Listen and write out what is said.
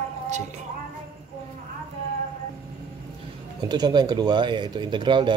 C. Untuk contoh yang kedua, yaitu integral